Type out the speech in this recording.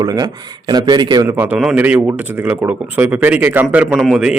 கொள்ளுங்க. ஏன்னா பேரிக்காய் வந்து பார்த்தோம்னா நிறைய ஊட்டச்சத்துக்களை கொடுக்கும். ஸோ இப்போ பேரிக்காய் கம்பேர் பண்ணும்போது